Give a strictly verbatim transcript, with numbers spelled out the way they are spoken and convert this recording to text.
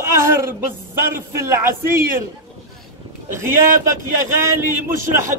قهر بالظرف العسير، غيابك يا غالي مش رح.